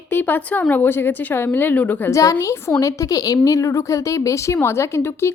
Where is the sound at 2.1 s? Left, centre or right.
Left.